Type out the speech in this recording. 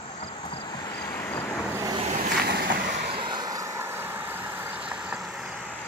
(no speech)